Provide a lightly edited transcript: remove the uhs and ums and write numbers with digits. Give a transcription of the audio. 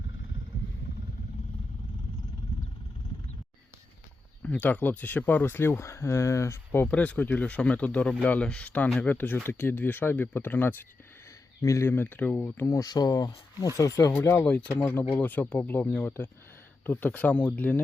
Так, хлопці, ще пару слів по оприскувателю, що ми тут доробляли. Штанги виточив такі дві шайби по 13 мм, тому що, ну, це все гуляло і це можна було все пообломлювати. Тут так само удлінив.